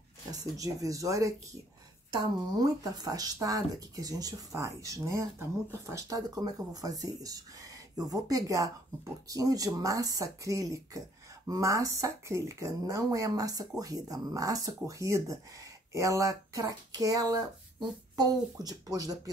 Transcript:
Essa divisória aqui tá muito afastada, o que que a gente faz, né? Tá muito afastada, como é que eu vou fazer isso? Eu vou pegar um pouquinho de massa acrílica. Massa acrílica, não é massa corrida. Massa corrida, ela craquela um pouco depois da